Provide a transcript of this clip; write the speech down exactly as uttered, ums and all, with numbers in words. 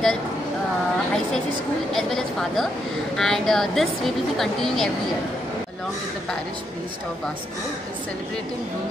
The uh, I C I C school as well as father, and uh, this we will be continuing every year. Along with the parish priest of Vasco, is celebrating.